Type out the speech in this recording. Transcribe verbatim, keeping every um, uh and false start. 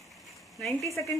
Ninety second.